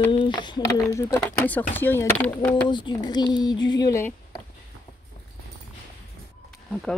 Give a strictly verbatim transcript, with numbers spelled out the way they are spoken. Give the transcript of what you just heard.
Je ne vais pas toutes les sortir. Il y a du rose, du gris, du violet. Encore.